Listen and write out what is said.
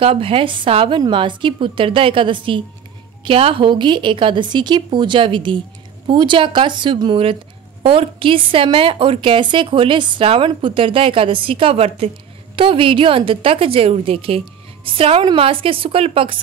कब है सावन मास की पुत्रदा एकादशी, क्या होगी एकादशी की पूजा विधि, पूजा का शुभ मुहूर्त और किस समय और कैसे खोले श्रावण पुत्रदा एकादशी का व्रत, तो वीडियो अंत तक जरूर देखें। श्रावण मास के शुक्ल पक्ष।